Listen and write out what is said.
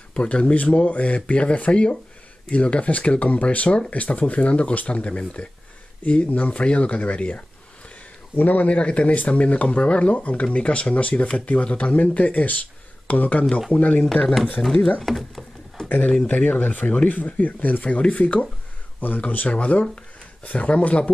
Porque el mismo pierde frío y lo que hace es que el compresor está funcionando constantemente y no enfría lo que debería. Una manera que tenéis también de comprobarlo, aunque en mi caso no ha sido efectiva totalmente, es colocando una linterna encendida en el interior del frigorífico o del conservador. Cerramos la